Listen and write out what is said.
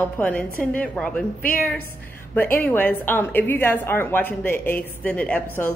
No pun intended, Robin Fierce. But anyways, if you guys aren't watching the extended episodes,